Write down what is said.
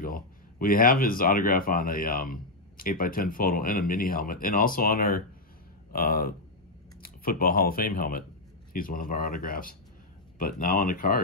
We have his autograph on a 8x10 photo and a mini helmet, and also on our Football Hall of Fame helmet. He's one of our autographs. But now on a card.